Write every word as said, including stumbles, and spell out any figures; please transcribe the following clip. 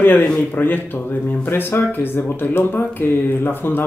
De mi proyecto, de mi empresa, que es de Bota y Lomba, que la fundamos.